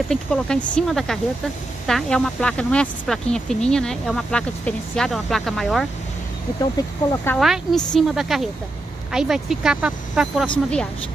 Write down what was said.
Tem que colocar em cima da carreta, tá? É uma placa, não é essas plaquinhas fininhas, né? É uma placa diferenciada, é uma placa maior. Então tem que colocar lá em cima da carreta. Aí vai ficar pra próxima viagem.